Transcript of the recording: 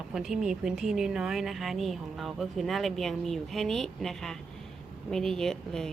คนที่มีพื้นที่น้อยๆนะคะ นี่ของเราก็คือหน้าระเบียงมีอยู่แค่นี้นะคะ ไม่ได้เยอะเลย